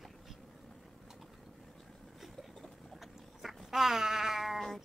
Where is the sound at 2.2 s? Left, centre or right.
Centre.